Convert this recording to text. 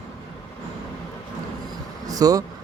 So.